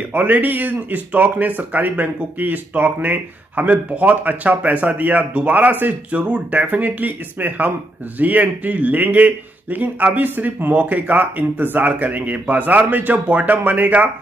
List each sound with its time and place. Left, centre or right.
0.1 s a man's voice: right
6.1 s speech: right
6.7 s a man's voice: right